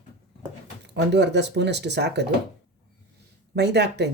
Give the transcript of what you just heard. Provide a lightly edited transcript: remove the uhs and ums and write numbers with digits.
ಒಂದು ಅರ್ಧ ಸ್ಪೂನಷ್ಟು ಸಾಕದು. ಮೈದಾ ಹಾಕ್ತಾಯಿದ್ದೀನಿ.